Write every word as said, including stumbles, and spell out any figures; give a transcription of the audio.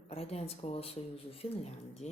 Радянського Союзу Фінляндії.